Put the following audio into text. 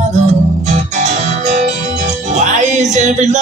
Why is every